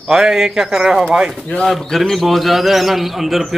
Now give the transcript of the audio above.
अरे ये क्या कर रहे हो भाई? यार गर्मी बहुत ज़्यादा है ना अंदर, फिर।